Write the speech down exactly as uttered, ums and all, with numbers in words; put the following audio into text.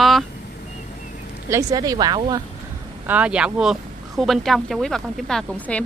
À, Ly sẽ đi vào à, dạo vườn khu bên trong cho quý bà con chúng ta cùng xem.